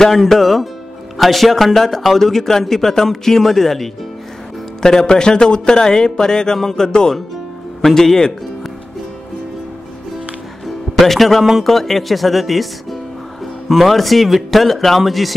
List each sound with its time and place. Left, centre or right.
0.1 s a man's voice: centre
11.0 s a man's voice: centre
13.7 s a man's voice: centre